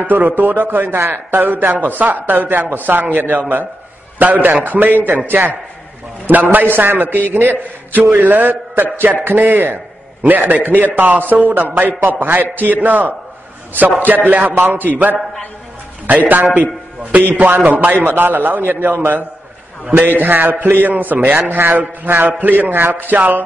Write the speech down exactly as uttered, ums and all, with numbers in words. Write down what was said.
ទូរទស្សន៍ទៅឃើញថាទៅទាំងប្រសក់ទៅទាំងប្រសង់ញាតិញោមមើលទៅទាំងក្មេងទាំងចាស់ដើម្បីសាមគ្គីគ្នាជួយលើកទឹកចិត្តគ្នាអ្នកដែលគ្នាតស៊ូដើម្បីបុព្វហេតុជាតិនោះសុខចិត្តលះបង់ជីវិតហើយតាំងពីពីរពាន់ប្រាំបីមកដល់ឥឡូវញាតិញោមមើលដេកហាលភ្លៀងសម្រានហាលហាលភ្លៀងហាលខ្យល់។